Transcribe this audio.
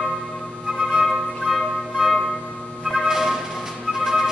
(no speech)